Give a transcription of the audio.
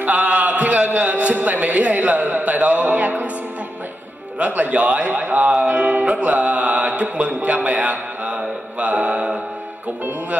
Thiên Ân sinh tại Mỹ hay là tại đâu? Dạ con sinh tại Mỹ. Rất là giỏi, rất là chúc mừng cha mẹ và cũng.